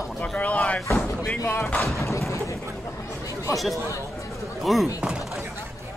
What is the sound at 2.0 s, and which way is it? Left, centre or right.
Speech, left.